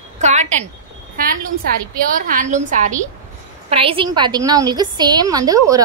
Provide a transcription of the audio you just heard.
Cotton handloom saree, pure handloom saree. Pricing பார்த்தீங்கன்னா உங்களுக்கு same வந்து ஒரு